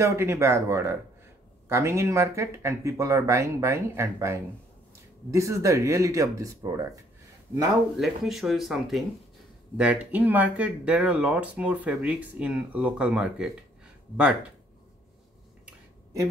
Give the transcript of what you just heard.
Without any buyer order, coming in market and people are buying, buying and buying. This is the reality of this product. Now let me show you something, that in market there are lots more fabrics in local market, but